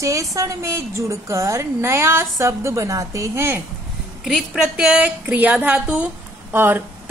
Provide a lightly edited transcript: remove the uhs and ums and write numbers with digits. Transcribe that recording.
विशेषण में जुड़कर नया शब्द बनाते हैं। कृत प्रत्यय क्रिया धातु और।